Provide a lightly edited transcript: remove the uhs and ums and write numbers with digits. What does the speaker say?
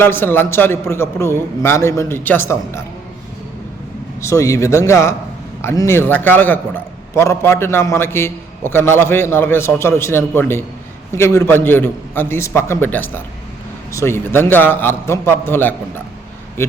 వెళ్ళాల్సిన లంచాలు ఎప్పటికప్పుడు మేనేజ్మెంట్ ఇచ్చేస్తూ ఉంటారు. సో ఈ విధంగా అన్ని రకాలుగా కూడా పొరపాటున మనకి ఒక 40-45 సంవత్సరాలు వచ్చినాయి అనుకోండి, ఇంకా వీడు పనిచేయడు అని తీసి పక్కన పెట్టేస్తారు. సో ఈ విధంగా అర్థం పర్థం లేకుండా.